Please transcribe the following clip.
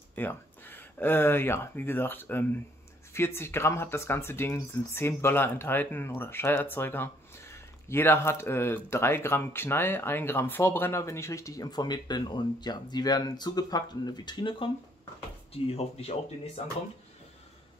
Ja, wie gesagt, 40 Gramm hat das ganze Ding, sind 10 Böller enthalten oder Schallerzeuger. Jeder hat 3 Gramm Knall, 1 Gramm Vorbrenner, wenn ich richtig informiert bin. Und ja, sie werden zugepackt in eine Vitrine kommen, die hoffentlich auch demnächst ankommt.